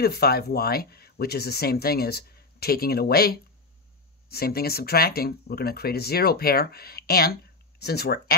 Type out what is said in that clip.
5y, which is the same thing as taking it away, same thing as subtracting. We're going to create a zero pair, and since we're